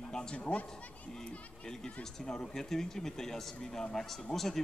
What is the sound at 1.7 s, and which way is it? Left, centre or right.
A man's voice, centre.